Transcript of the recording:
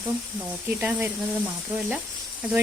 അപ്പം നോക്കിയിട്ടാണ് വരുന്നത് മാത്രമല്ല, അതുവഴി.